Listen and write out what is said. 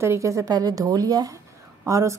तरीके से पहले धो लिया है और उस।